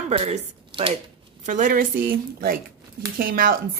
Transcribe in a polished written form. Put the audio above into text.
Numbers, but for literacy, like he came out and